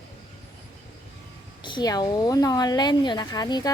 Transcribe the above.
เขียวนอนเล่นอยู่นะคะ นี่ก็